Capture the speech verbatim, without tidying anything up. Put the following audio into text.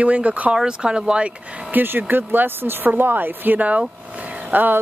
Viewing a car is kind of like, gives you good lessons for life, you know. Uh,